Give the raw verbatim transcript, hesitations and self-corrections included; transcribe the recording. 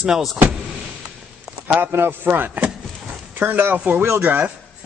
Smells clean. Hopping up front. Turn dial four-wheel drive.